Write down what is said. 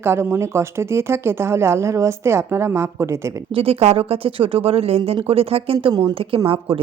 কারো মনে কষ্ট দিয়ে থাকে তাহলে আল্লাহর ওয়াস্তে আপনারা মাফ করে দেবেন। যদি কারো কাছে ছোট বড় লেনদেন করে থাকেন তো মন থেকে মাফ করে।